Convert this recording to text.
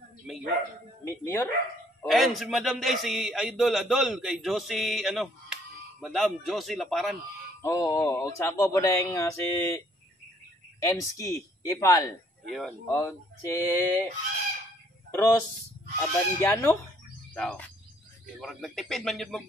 Mayor. Mayor? And si Madam Day, si Idol Adol kay Josie ano, Madam Josie Laparan. Oo, og sa ako po dahil si Emski Ipal. Yun. O si Ros Abandiano. Daw. Kay murag nagtipid man yun mo.